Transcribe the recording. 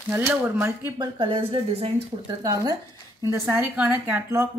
நல்ல ஒரு மல்டிபிள் கலர்ஸில் டிசைன்ஸ் கொடுத்துருக்காங்க. இந்த சாரீக்கான கேட்லாக்.